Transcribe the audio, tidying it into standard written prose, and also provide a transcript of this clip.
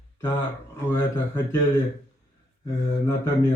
Та это хотели на Тамир.